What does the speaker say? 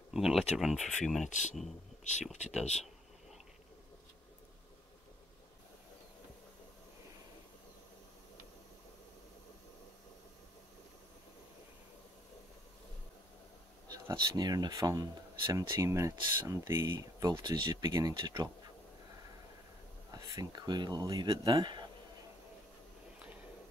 I'm going to let it run for a few minutes and see what it does. So that's near enough on 17 minutes and the voltage is beginning to drop. I think we'll leave it there.